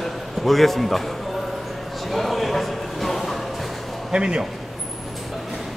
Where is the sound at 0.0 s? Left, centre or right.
Centre.